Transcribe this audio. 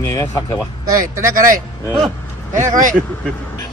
นี่นะคักแต่ว่า ได้แต่แรกก็ได้ เออ แต่แรกก็ได้